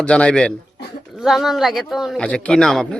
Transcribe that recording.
জানাইবেন? জানান লাগে তো অনেক। আচ্ছা, কি নাম আপনার?